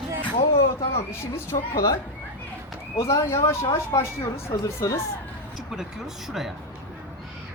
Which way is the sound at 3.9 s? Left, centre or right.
Left.